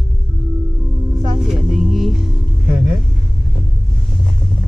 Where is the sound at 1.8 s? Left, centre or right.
Centre.